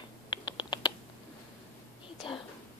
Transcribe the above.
Here you go.